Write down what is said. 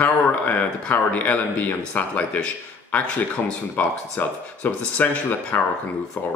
The power, the LNB and the satellite dish actually comes from the box itself. So it's essential that power can move forward.